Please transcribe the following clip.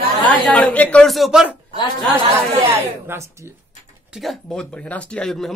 और 1 करोड़ से ऊपर राष्ट्रीय, ठीक है, बहुत बढ़िया। राष्ट्रीय आयोग में।